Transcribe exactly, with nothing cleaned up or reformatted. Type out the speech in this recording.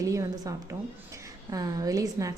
வெளியே வந்து சாப்பிட்டோம். வெளியே ஸ்நாக்ஸ்.